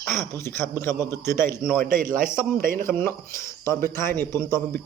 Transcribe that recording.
ผมสิคัดเบิ่งครับว่ามันจะได้น้อยได้หลายส่ำใดนะครับเนาะ ตอนไปถ่ายนี่ผม ตอนผมไป